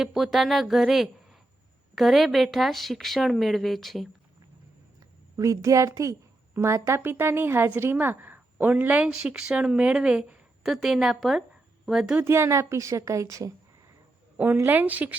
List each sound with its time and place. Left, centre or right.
0.0 s a woman's voice: centre
5.4 s a woman's voice: right; by 12.1 s centre
12.2 s speech: right
14.3 s a woman's voice: right